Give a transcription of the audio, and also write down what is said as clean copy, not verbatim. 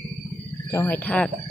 เจ้าหอยทาก